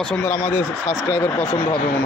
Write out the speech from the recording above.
পছন্দ, আমাদের সাবস্ক্রাইবার পছন্দ হবে মনে।